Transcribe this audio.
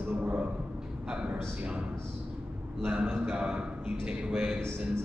The world, have mercy on us. Lamb of God, you take away the sins